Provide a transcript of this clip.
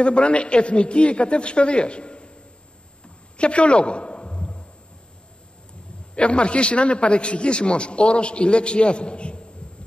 Δεν μπορεί να είναι εθνική η κατεύθυνση παιδείας. Για ποιο λόγο; Έχουμε αρχίσει να είναι παρεξηγήσιμος όρος η λέξη έθνος.